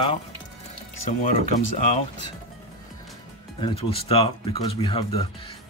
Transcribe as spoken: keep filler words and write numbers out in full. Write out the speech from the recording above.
Out. Some water comes out and it will stop because we have the